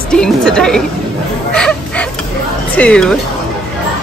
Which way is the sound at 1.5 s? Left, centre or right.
Centre.